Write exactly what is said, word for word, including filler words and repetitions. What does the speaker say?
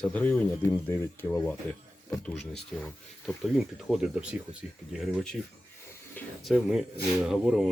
Гривень, один і дев'ять кіловат потужність його. Тобто він підходить до всіх оцих підігрівачів. Це ми е, говоримо.